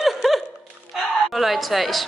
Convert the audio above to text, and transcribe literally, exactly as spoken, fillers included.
Oh Leute, ich